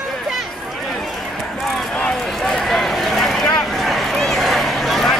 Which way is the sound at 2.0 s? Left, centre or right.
Centre.